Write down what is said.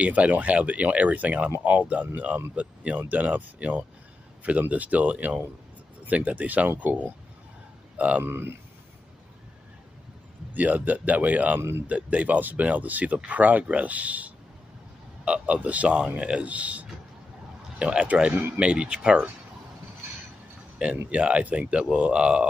If I don't have, you know, everything on them all done, but, you know, done enough, you know, for them to still, you know, think that they sound cool. Yeah, that way, that they've also been able to see the progress of the song as, you know, after I made each part. And yeah, I think that will